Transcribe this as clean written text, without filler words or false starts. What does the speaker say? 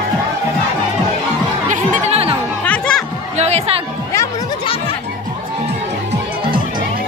हिंदी में बनाऊं। योगेश।